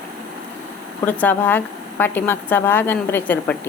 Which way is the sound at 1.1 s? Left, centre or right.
Centre.